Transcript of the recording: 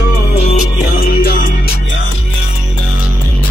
Young, dumb, young, young, dumb.